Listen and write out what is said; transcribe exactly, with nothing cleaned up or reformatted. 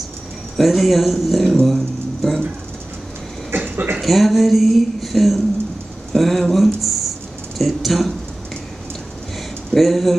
where the other one broke. Cavity filled where I once did talk. River.